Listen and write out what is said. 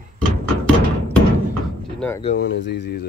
Did not go in as easy as